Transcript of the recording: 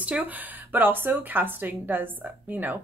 To, but also casting does, you know,